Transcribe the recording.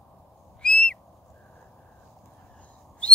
(no speech)